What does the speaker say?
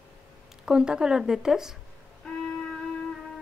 कोणता कलर देतेस?